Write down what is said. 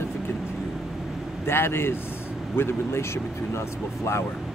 Significant to you. That is where the relationship between us will flower.